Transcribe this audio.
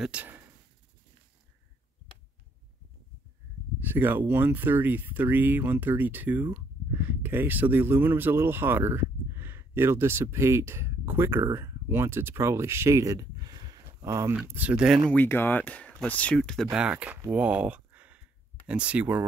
So you got 133, 132. Okay, so the aluminum is a little hotter. It'll dissipate quicker once it's probably shaded. So then we got, let's shoot to the back wall and see where we're